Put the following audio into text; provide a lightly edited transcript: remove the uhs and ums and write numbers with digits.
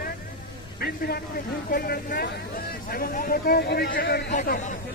বিন্দুমাত্র ভুল করলেন না এবং প্রথম উইকেটের পতন।